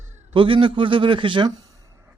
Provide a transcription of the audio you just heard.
Bugünlük burada bırakacağım.